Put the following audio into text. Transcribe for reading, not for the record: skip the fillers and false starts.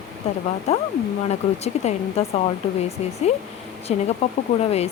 తర్వాత మనకు రుచికి తగినంత సాల్ట్ వేసేసి శనగపప్పు కూడా.